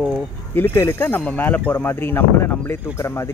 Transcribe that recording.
இழுக்க இழுக்க நம்ம மேலே போகிற மாதிரி, நம்மளை நம்மளே தூக்குற மாதிரி.